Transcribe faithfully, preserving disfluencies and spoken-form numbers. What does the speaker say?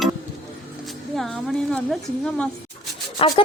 ഇത് ആവണി എന്ന് പറഞ്ഞാൽ ചിങ്ങമാസം. അകത്ത്.